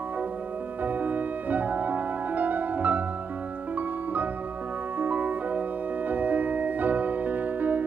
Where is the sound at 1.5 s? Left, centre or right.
Right.